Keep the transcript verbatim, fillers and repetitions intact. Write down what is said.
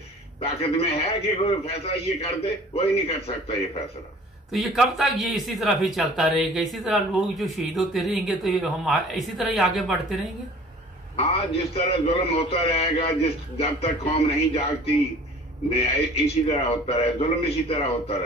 ताकत में है कि कोई फैसला ये कर दे? कोई नहीं कर सकता ये फैसला। तो ये कब तक ये इसी तरह फिर चलता रहेगा? इसी तरह लोग जो शहीद होते रहेंगे, तो ये हम इसी तरह ही आगे बढ़ते रहेंगे? हाँ, जिस तरह जुल्म होता रहेगा, जिस जब तक कौम नहीं जागती, इसी तरह होता रहे, जुल्म इसी तरह होता रहे।